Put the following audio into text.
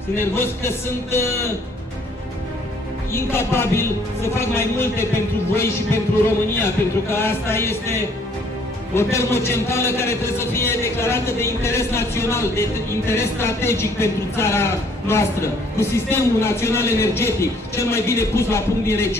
Sunt nervos că sunt incapabil să fac mai multe pentru voi și pentru România, pentru că asta este o termocentrală care trebuie să fie declarată de interes național, de interes strategic pentru țara noastră, cu sistemul național energetic cel mai bine pus la punct din regiune.